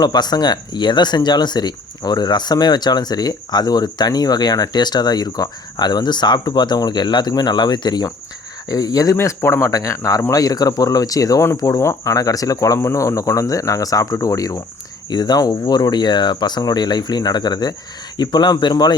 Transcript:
பசங்க எதை செஞ்சாலும் சரி, ஒரு ரசமே வச்சாலும் சரி, அது ஒரு தனி வகையான டேஸ்ட்டாக தான் இருக்கும். அது வந்து சாப்பிட்டு பார்த்தவங்களுக்கு எல்லாத்துக்குமே நல்லாவே தெரியும். எதுவுமே போட மாட்டேங்க. நார்மலாக இருக்கிற பொருளை வச்சு ஏதோ ஒன்று போடுவோம். ஆனால் கடைசியில் குழம்புன்னு ஒன்று கொண்டு வந்து நாங்கள் சாப்பிட்டுட்டு ஓடிடுவோம். இதுதான் ஒவ்வொருடைய பசங்களுடைய லைஃப்லேயும் நடக்கிறது. இப்போல்லாம் பெரும்பாலும்.